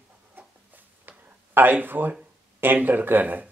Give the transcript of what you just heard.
I for enter कर।